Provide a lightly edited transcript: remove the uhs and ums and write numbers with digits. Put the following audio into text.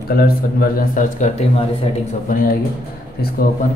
Colours conversion search करते ही हमारी settings open हो जाएगी। तो इसको ओपन।